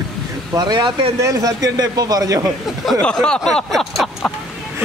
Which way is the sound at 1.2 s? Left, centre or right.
Right.